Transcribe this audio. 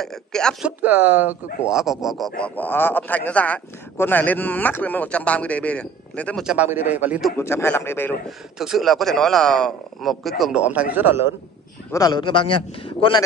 Cái áp suất của âm thanh nó ra ấy. Con này lên max lên 130 dB này, lên tới 130 dB và liên tục 125 dB luôn. Thực sự là có thể nói là một cái cường độ âm thanh rất là lớn, rất là lớn các bác nhé. Con này.